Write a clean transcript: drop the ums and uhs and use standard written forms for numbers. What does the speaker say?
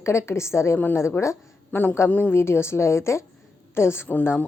ఎక్కడెక్కడ ఇస్తారు ఏమన్నది కూడా మనం కమ్మింగ్ వీడియోస్లో అయితే తెలుసుకుందాము.